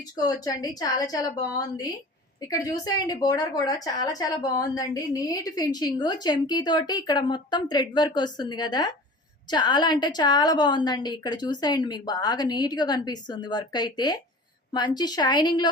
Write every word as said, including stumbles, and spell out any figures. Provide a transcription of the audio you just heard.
తీసుకోవచ్చండి. చాలా చాలా బాగుంది. ఇక్కడ చూసేయండి, బోర్డర్ కూడా చాలా చాలా బాగుందండి. నీట్ ఫినిషింగ్, చెమ్కీ తోటి ఇక్కడ మొత్తం థ్రెడ్ వర్క్ వస్తుంది కదా. చాలా అంటే చాలా బాగుందండి. ఇక్కడ చూసేయండి, మీకు బాగా నీట్ గా కనిపిస్తుంది వర్క్ అయితే. మంచి షైనింగ్ లో.